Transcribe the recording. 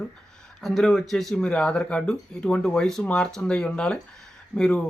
అందులో వచ్చేసి మీరు ఆధార్ కార్డు ఎటువంటి వయసు మార్చంది అయి ఉండాలి. మీరు.